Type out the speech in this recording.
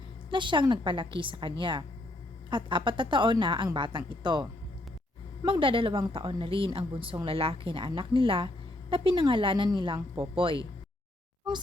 na siyang nagpalaki sa kanya. At 4 na taon na ang batang ito. Magdadalawang taon na rin ang bunsong lalaki na anak nila na pinangalanan nilang Popoy. Kung